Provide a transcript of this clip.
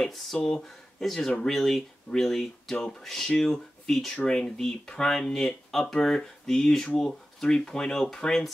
Sole. It's just a really, really dope shoe featuring the Primeknit upper, the usual 3.0 print.